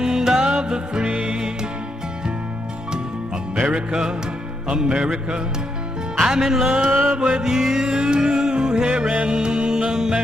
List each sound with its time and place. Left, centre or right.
0.0 s music: centre
3.5 s music: right
6.4 s music: centre